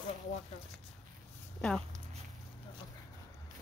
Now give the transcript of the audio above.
I'll walk out. Oh.